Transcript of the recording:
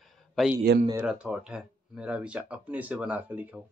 भाई ये मेरा थॉट है, मेरा विचार अपने से बना कर लिखा हूँ।